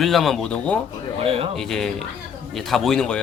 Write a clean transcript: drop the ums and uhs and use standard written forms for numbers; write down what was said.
고릴라만 못 오고 이제 다 모이는 거예요.